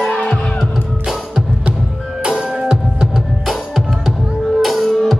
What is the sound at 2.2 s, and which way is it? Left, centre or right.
Music, centre.